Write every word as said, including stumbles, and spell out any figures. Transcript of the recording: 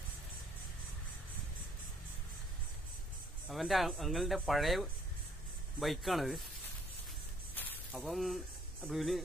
അവന്റെ അങ്ങളുടെ പഴയ ബൈക്കാണിത്. അപ്പം റിന്യൂ.